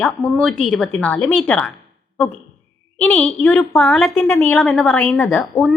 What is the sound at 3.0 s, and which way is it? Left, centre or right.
A woman's voice, centre.